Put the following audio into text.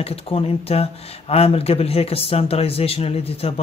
تكون انت عامل قبل هيك standardization لل data.